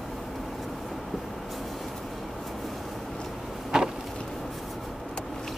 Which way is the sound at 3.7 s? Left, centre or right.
Centre.